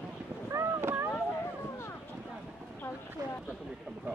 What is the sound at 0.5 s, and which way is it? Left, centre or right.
Boat, right.